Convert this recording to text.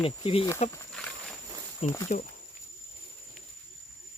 นี่พี่ๆอีกครับ พี่โจ